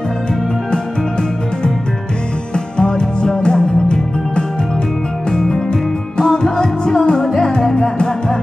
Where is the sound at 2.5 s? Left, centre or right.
Left.